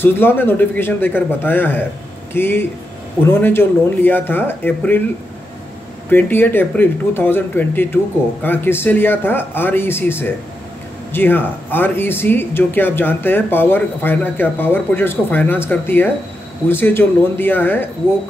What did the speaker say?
सुजलॉन ने नोटिफिकेशन देकर बताया है कि उन्होंने जो लोन लिया था 28 अप्रैल 2022 को, कहाँ किससे लिया था? REC से। जी हाँ, REC जो कि आप जानते हैं पावर प्रोजेक्ट्स को फाइनेंस करती है, उनसे जो लोन दिया है वो।